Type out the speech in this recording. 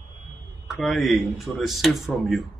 Crying to receive from you.